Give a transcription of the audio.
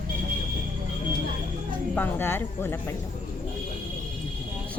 బంగారు పూల పళ్ళెం.